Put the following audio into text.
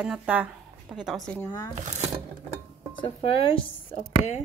Ano ta? Pakita ko sa inyo ha. So first, okay.